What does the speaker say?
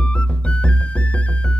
(no speech)